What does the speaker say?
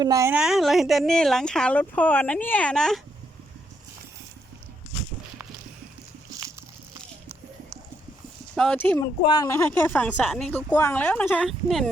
อยู่ไหนนะ เราเห็นแต่นี่หลังคารถพ่อนะเนี่ยนะ เราที่มันกว้างนะคะ แค่ฝั่งสระนี่ก็กว้างแล้วนะคะเนี่ย